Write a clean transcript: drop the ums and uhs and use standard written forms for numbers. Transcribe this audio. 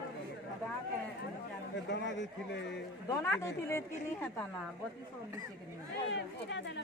ଦନା ଦେଇଥିଲେ। ଦନା ଦେଇଥିଲେ ଏତ୍କି ନି ହେତା ନା, 3200 ଦେଇଛେ କି ନି?